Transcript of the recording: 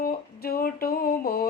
જૂઠું.